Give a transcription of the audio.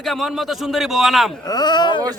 মন মতো সুন্দরী বউ আনাম।